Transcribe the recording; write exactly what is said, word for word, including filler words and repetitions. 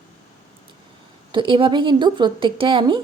তো এভাবে কিন্তু প্রত্যেকটাই আমি।